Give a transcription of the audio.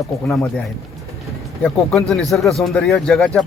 कोकणामध्ये आहेत. या कोकणचं निसर्ग सौंदर्य जगाच्या.